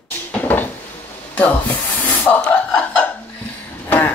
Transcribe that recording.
The fuck?